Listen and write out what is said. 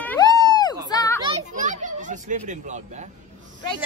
Woo! It's a Slytherin vlog there.